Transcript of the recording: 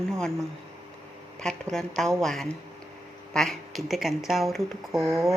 ฮ้อนๆ มั่ง ผัดถั่วลันเตาหวาน ไป กิ๋นตวยกั๋นเจ้าทุกๆ ค